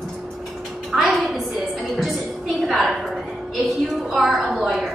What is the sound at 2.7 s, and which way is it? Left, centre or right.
A woman's voice, centre.